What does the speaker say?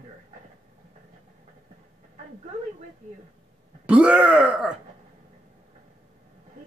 I'm going with you. Blur!